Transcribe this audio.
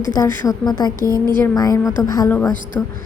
তার সৎমা তাকে নিজের মায়ের মতো ভালোবাসতো।